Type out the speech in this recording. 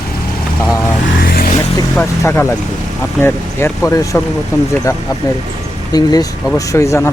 Matric pass থাকা লাগবে আপনার। এরপরে সর্বপ্রথম যেটা, আপনার ইংলিশ অবশ্যই জানা।